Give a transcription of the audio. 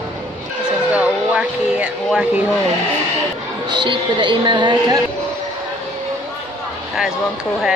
This one's got wacky, wacky horns. Sheep with an emo haircut. That is one cool hair.